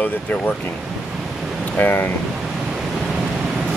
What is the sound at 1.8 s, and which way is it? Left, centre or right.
Speech, left.